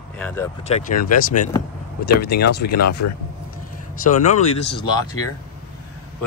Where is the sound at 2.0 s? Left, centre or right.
Left.